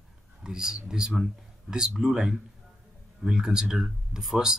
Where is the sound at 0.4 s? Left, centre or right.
Centre.